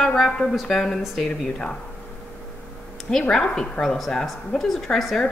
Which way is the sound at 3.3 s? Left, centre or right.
Centre.